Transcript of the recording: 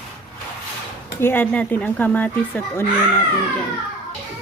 I-add natin ang kamatis at onion natin dyan.